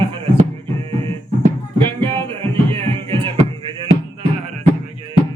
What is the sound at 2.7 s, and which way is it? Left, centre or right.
Music, centre.